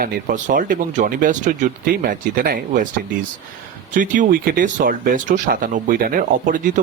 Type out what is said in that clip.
এরপর সল্ট এবং Johnny বেয়ারস্টোর জুটিতেই match জিতে নেয় ওয়েস্ট ইন্ডিজ। তৃতীয় উইকেটে সল্ট বেয়ারস্টো 97 রানের অপরাজিত